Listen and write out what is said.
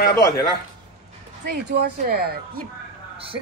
要多少钱呢？这一桌是10。